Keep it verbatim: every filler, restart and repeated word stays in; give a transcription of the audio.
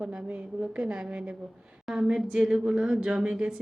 এখন আমি এগুলোকে নামিয়ে নেব। আমের জেলিগুলো জমে গেছে।